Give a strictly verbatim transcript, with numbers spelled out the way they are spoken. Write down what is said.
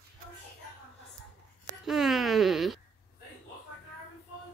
Hmm.